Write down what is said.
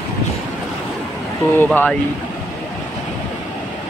ओ भाई।